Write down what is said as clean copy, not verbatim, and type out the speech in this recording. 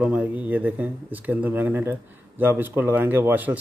आएगी। ये देखें, इसके अंदर मैग्नेट है। जब आप इसको लगाएंगे वाशल।